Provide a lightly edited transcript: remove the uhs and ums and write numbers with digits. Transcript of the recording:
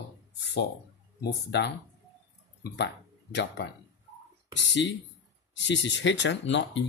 4. Move down. 4 jawapan. C, C is H, not.